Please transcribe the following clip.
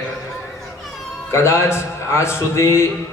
કદાચ આજ સુધી.